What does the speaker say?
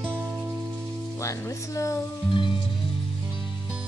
When we float.